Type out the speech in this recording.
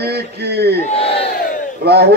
की Rahul.